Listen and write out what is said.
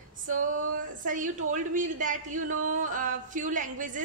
So, sir, you told me that you know few languages.